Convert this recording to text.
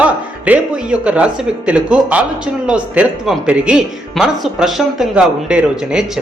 రేపు ఈ యొక్క రాశి వ్యక్తులకు ఆలోచనల్లో స్థిరత్వం పెరిగి మనసు ప్రశాంతంగా ఉండే రోజునే.